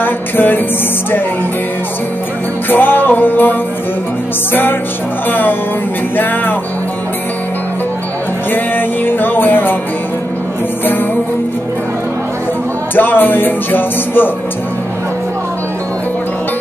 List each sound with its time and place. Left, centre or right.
0.0 s music: left
2.7 s speech: left
8.5 s speech: left
12.9 s speech: left